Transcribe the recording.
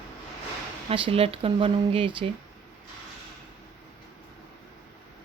अशी लटकन बनवून घ्यायची.